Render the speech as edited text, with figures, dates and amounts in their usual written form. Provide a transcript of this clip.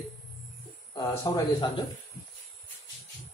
सावरायनो सानदों।